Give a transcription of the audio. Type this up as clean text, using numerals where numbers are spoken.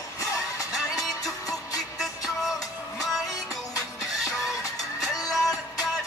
I need to kick the drum. My ego in the show.